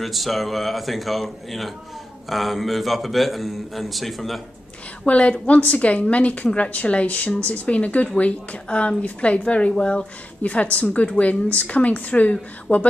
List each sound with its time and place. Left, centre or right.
0.0 s a man's voice: centre
5.0 s a woman's voice: left